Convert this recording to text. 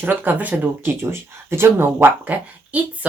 Środka wyszedł Kiciuś, wyciągnął łapkę i